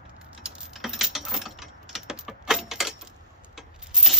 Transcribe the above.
(no speech)